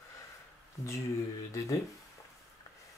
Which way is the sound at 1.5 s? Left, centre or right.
Left.